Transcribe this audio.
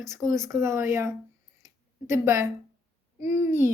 Коли сказала я тебе. Ні.